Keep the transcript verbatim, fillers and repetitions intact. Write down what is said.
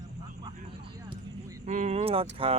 อืมลอดขา